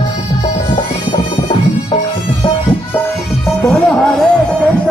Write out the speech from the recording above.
बोलो हरे।